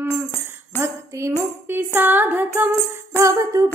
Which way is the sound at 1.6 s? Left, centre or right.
Right.